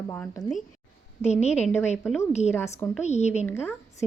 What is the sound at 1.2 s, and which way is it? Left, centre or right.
Speech, left.